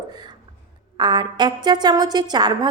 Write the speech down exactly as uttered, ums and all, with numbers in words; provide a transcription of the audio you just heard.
আর এক চা চামচের চার ভাগ।